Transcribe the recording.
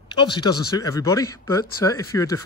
Obviously doesn't suit everybody, but if you're a different